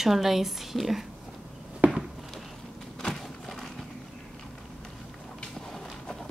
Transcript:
Lace here.